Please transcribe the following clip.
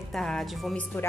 Metade, vou misturar.